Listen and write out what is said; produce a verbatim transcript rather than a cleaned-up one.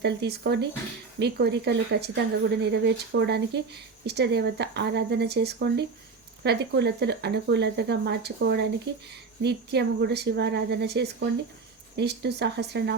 తీసుకోండి. మీ కోరికలు ఖచ్చితంగా కూడా నెరవేర్చుకోవడానికి ఇష్టదేవత ఆరాధన చేసుకోండి. ప్రతికూలతలు అనుకూలతగా మార్చుకోవడానికి నిత్యము కూడా శివారాధన చేసుకోండి. విష్ణు సహస్రనామ.